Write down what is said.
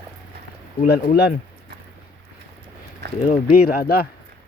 Ulan-ulan. Pero birada.